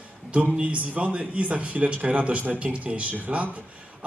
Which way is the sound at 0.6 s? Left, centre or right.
Right.